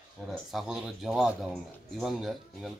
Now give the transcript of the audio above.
எங்களோட சகோதரர் ஜவாத் அவங்க, இவங்க எங்களுக்கு.